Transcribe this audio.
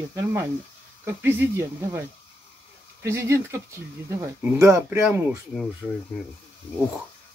Нормально. Как президент, давай. Президент коптильни, давай. Да, прямо уж, ну, ух.